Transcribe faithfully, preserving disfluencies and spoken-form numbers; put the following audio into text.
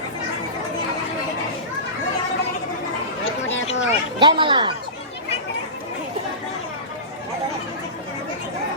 Jay Malhar.